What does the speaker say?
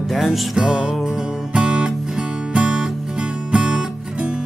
Dance floor.